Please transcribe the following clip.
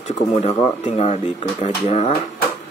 Cukup mudah kok, tinggal diklik aja.